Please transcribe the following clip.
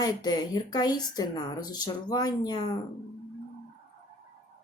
Знаєте, гірка істина, розочарування.